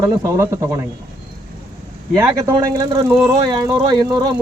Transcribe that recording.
ಸವಲತ್ತು ತಗೊಳಂಗಿಲ್ಲ. ಯಾಕೆ ತಗೊಳಂಗಿಲ್ಲ ಅಂದ್ರೆ 100, 200, 200.